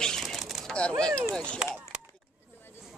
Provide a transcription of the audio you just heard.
That away. Nice job.